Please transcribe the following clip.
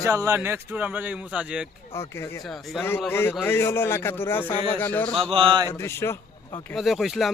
ইনশাআল্লাহ next tour আমরা যাইমু সাজেক। ওকে, এই হলো লাক্কাতুরা চা বাগানের Bye bye. দৃশ্য। ওকে, কইছিলাম।